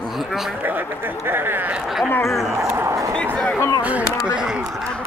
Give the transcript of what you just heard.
Feel me? I'm out here. I'm out here with my niggas.